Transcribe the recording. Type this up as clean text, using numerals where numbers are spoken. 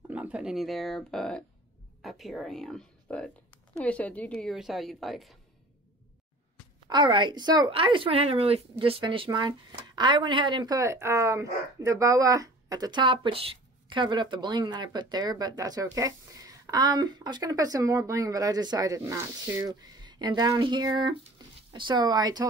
I'm not putting any there, but up here I am. But like I said, you do yours how you'd like. Alright, so I just went ahead and really just finished mine. I went ahead and put the boa at the top, which covered up the bling that I put there, but that's okay. I was going to put some more bling, but I decided not to. And down here, so I told